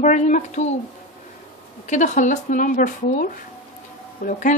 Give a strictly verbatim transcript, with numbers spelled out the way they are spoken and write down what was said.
المكتوب. وكده خلصنا number four. ولو كان.